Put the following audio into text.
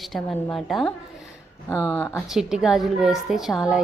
ఇష్టం అన్నమాట. ఆ చిట్టి గాజులు వేస్తే చాలా.